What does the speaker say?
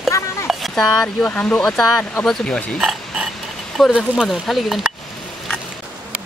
अचार, यो हाम्रो अचार। अब चाहिँ।